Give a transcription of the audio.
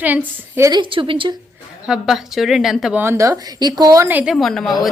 Friends, ఏది చూపించు. అబ్బా చూడండి ఎంత బాగుందో. ఈ కోన్ అయితే మొన్న మా.